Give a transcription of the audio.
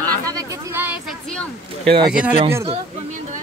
¿Sabe qué sí da decepción? ¿Qué da decepción? Todos comiendo.